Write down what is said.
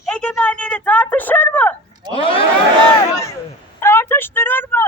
Egemenliğini tartışır mı? Hayır. Tartıştırır mı?